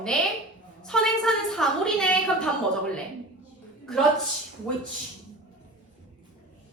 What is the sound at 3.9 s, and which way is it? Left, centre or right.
Speech, centre.